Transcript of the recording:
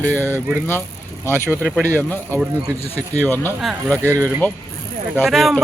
ഇവിടുന്ന് ആശുപത്രിപ്പടി ചെന്ന് അവിടുന്ന് തിരിച്ച് സിറ്റി വന്ന് ഇവിടെ കയറി വരുമ്പോൾ രാത്രി.